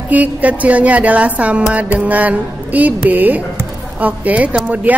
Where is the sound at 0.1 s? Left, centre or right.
Centre.